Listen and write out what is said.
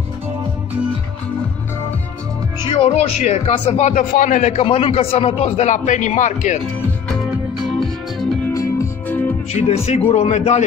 Și o roșie, ca să vadă fanele că mănâncă sănătos de la Penny Market. Și desigur o medalie.